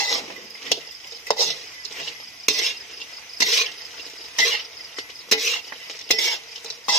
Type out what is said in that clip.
(no speech)